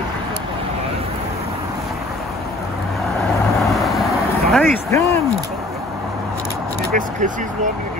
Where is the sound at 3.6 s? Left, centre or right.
Centre.